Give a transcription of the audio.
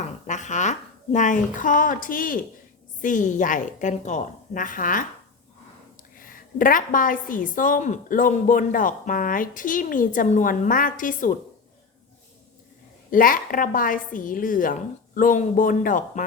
นะคะ ในข้อที่ 4 ใหญ่กันก่อนนะคะ ระบายสีส้มลงบนดอกไม้ที่มีจำนวนมากที่สุด และระบายสีเหลืองลงบนดอกไม้